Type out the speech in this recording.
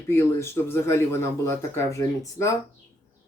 Піли, щоб взагалі вона була така вже міцна.